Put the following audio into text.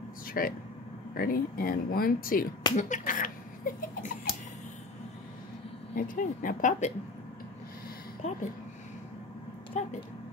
Let's try it. Ready? And 1, 2. Okay, now pop it. Pop it. Pop it.